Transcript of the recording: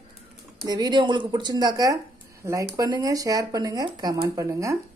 இந்த வீடியோ உங்களுக்கு பிடிச்சிருந்தாக்க லைக் பண்ணுங்க, ஷேர் பண்ணுங்க, கமெண்ட் பண்ணுங்க.